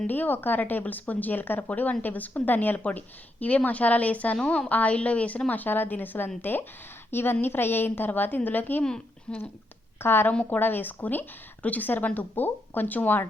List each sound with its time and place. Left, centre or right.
0.1 s speech: left
4.4 s a woman's voice: centre
4.7 s a woman's voice: left
9.3 s a woman's voice: centre
10.0 s speech: left